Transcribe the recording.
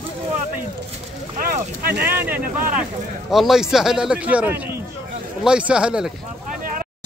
المواطن. أنا بركة. الله يسهل عليك يا رجل، الله يسهل عليك.